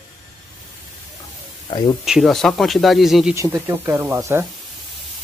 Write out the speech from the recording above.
Aí eu tiro só a quantidadezinha de tinta que eu quero lá, certo?